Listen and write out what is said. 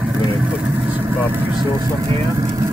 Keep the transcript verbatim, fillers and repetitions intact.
I'm going to put some barbecue sauce on here.